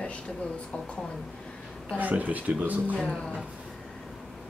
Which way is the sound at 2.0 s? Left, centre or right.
Right.